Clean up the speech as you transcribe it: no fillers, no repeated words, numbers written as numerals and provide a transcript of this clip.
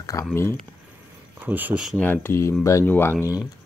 Kami, khususnya di Banyuwangi.